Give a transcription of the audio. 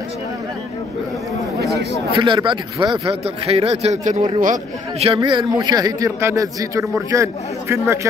في الأربعة الكفاف هاد الخيرات تنوريوها جميع المشاهدين قناة زيتون مرجان في المكان.